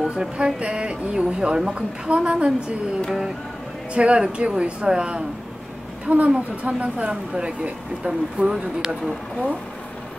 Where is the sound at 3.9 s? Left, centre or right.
Right.